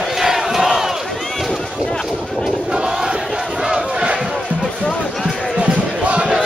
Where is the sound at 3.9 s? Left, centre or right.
Right.